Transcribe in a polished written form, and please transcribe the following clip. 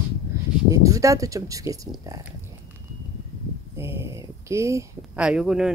네, 누다도 좀 주겠습니다. 네, 여기. 아, 요거는.